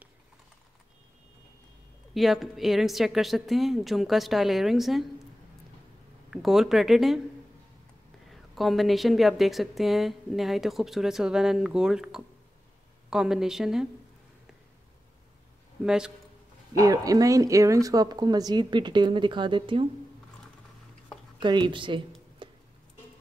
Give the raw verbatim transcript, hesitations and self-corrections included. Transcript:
ये आप earrings check कर सकते हैं, झुमका स्टाइल इयरिंग्स हैं, गोल्ड प्लेटेड हैं। कॉम्बिनेशन भी आप देख सकते हैं, नहायत खूबसूरत silver and gold combination है। मैं इस मैं इन इयरिंग्स को आपको मज़ीद भी डिटेल में दिखा देती हूँ करीब से।